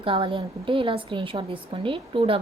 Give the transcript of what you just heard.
కావాలి అనుకుంటే ఇలా స్క్రీన్ షాట్ తీసుకోండి. 2.